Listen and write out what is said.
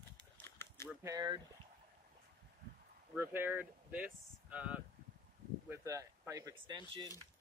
Repaired this with a pipe extension.